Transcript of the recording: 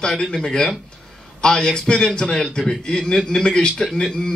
ಮಾತಾಡಿ ನಿಮಗೆ ಆ ಎಕ್ಸ್ಪೀರಿಯನ್ಸ್ ಹೇಳ್ತೀವಿ. ನಿಮಗೆ ಇಷ್ಟ.